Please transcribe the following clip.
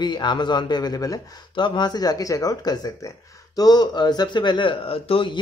Amazon पे available है, तो आप वहाँ से जाके चेकआउट कर सकते हैं। तो सबसे पहले तो ये।